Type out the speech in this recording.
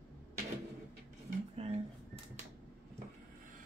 Okay.